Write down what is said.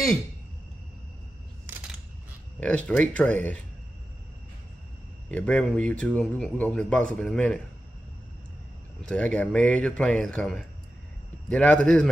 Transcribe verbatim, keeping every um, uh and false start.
That's straight trash. Yeah, bear with me, YouTube. We gonna open this box up in a minute. I'm telling you, I got major plans coming. Then after this, man.